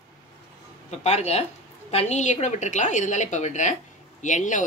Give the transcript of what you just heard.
இப்போ பாருங்கள், தண்ணியிலே கூட விட்டுருக்கலாம், இருந்தாலும் இப்போ விடுறேன். எண்ணெய்.